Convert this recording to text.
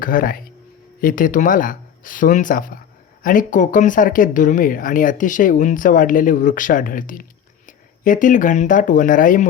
घर आहे. येथे तुम्हाला सोनचाफा आणि कोकमसारखे दुर्मिळ आणि अतिशय उंच वाढलेले वृक्ष आढळतील. येथील घनदाट वनराईमुळे.